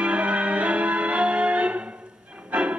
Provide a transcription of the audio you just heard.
(no speech)